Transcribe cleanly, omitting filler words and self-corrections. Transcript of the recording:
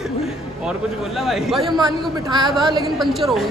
और कुछ बोलना भाई? भाई अंबानी को बिठाया था लेकिन पंचर हो गई।